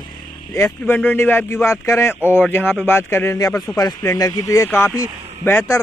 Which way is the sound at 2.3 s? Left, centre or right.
Left.